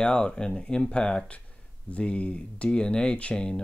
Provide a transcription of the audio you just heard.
Out and impact the DNA chain.